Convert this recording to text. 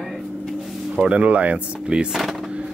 Horde and Alliance, please.